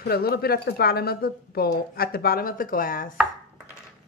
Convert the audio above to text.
Put a little bit at the bottom of the bowl, at the bottom of the glass.